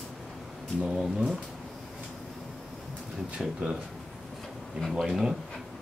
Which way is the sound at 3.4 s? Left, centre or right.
Centre.